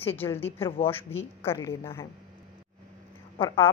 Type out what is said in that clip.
जल्दी फिर वॉश भी कर लेना है। और आप।